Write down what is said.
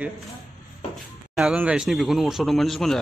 हागोन गाइस, नै बेखौनो अरस'दोंमोन जिखुनु जाया।